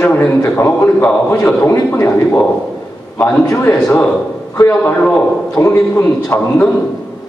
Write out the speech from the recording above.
했는데 가만 보니까 아버지가 독립군이 아니고 만주에서 그야말로 독립군 잡는